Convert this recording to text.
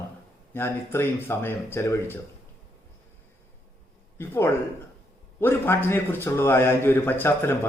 ഞാൻ ഇത്രയും സമയം ചെലവഴിച്ചത്. ഇപ്പോൾ ഒരു പാട്ടിനെക്കുറിച്ചുള്ളതായ അതിന്റെ ഒരു പശ്ചാത്തലം.